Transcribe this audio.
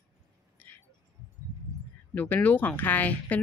หนูเป็นลูกของใครเป็น